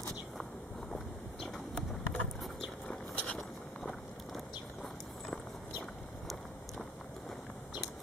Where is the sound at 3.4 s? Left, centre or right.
Centre.